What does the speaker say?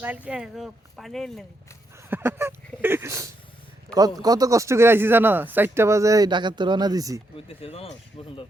কত কষ্ট করে আইছি জানো, 4টা বাজে ঢাকাতে রওনা দিছি।